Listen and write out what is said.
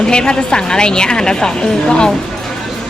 เทพถ้าจะสั่งอะไรอย่างเงี้ยอาหารละสองเออก็เอา